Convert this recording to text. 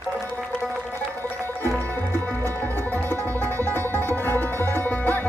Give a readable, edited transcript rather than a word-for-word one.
(no speech)